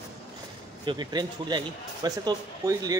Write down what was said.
क्योंकि ट्रेन छूट जाएगी। वैसे तो कोई लेट।